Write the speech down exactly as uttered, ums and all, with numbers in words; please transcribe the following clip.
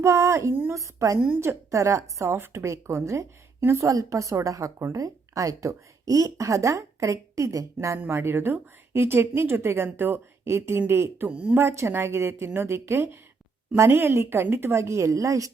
ತುಂಬ ಇನ್ನೂ ಸ್ಪಂಜ್ ಥರ ಸಾಫ್ಟ್ ಬೇಕು ಅಂದರೆ ಇನ್ನು ಸ್ವಲ್ಪ ಸೋಡಾ ಹಾಕ್ಕೊಂಡ್ರೆ ಆಯಿತು. ಈ ಹದ ಕರೆಕ್ಟ್ ಇದೆ ನಾನು ಮಾಡಿರೋದು. ಈ ಚಟ್ನಿ ಜೊತೆಗಂತೂ ಈ ತಿಂಡಿ ತುಂಬ ಚೆನ್ನಾಗಿದೆ ತಿನ್ನೋದಕ್ಕೆ. ಮನೆಯಲ್ಲಿ ಖಂಡಿತವಾಗಿ ಎಲ್ಲ ಇಷ್ಟ.